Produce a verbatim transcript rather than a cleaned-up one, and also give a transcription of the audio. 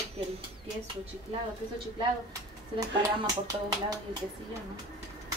Que el queso chiclado, queso chiclado se desparrama por todos lados y el quesillo no.